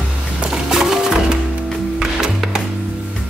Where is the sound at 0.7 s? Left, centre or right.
Centre.